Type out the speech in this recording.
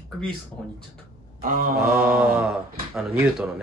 クビーストの方に行っちゃった。ああ、ニュートのね。